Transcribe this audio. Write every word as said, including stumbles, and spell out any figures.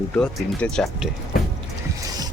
দুটো, তিনটে, চারটে।